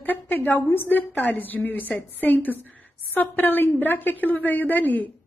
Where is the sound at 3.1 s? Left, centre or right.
Left.